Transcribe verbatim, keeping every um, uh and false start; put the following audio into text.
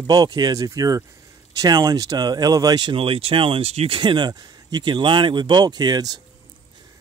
Bulkheads. If you're challenged, uh, elevationally challenged, you can uh, you can line it with bulkheads.